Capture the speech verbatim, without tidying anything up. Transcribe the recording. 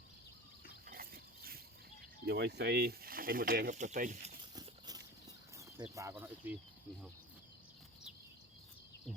เดี๋ยวไว้ใส่ไข่มดแดงครับกับใส่ ใส่ปลาก่อนนะ FC นี่ครับ